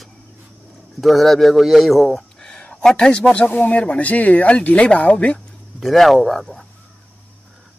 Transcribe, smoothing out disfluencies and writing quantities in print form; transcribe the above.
दोस्रो बिहेको यही हो। 28 वर्षको उमेर भनेपछि अलि ढिलै भयो हो बे? ढिलै हो भएको।